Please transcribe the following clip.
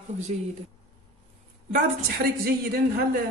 جيدا. بعد التحريك جيدا، هل.